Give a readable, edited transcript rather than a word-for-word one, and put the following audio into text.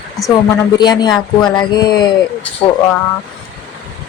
So మనం బిర్యానీ ఆకు అలాగే.